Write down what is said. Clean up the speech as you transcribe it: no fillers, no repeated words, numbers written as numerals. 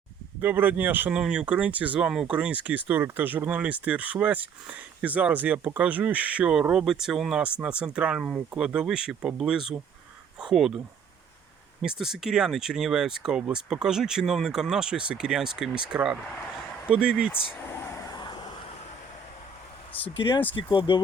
Доброго дня, шановні українці, з вами український історик та журналіст Ігор Швець. І зараз я покажу, що робиться у нас на центральному кладовищі поблизу входу. Місто Сокиряни, Чернівецька область. Покажу чиновникам нашої Сокирянської міськради. Подивіться. Сокирянське кладовище.